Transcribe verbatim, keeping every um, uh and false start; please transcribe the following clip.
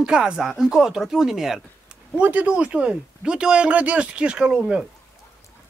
În casa, încotro, pe unde merg? Unde te duci tu? Du-te oi în grădină și chiș ca lumea.